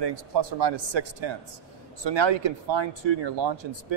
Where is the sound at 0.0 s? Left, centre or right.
Right.